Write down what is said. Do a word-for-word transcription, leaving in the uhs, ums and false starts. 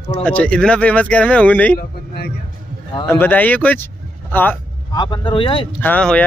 अच्छा, इतना फेमस कर मैं हूँ नहीं। बताइए कुछ। आ, आप अंदर हो जाए। हाँ हो।